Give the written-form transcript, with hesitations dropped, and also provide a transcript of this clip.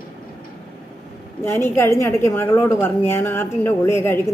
ഞാനീ കഴിഞ്ഞിടയ്ക്ക് മകളോട് പറഞ്ഞു, ഞാൻ ഹാർട്ടിൻ്റെ ഗുളിക കഴിക്കുന്നു.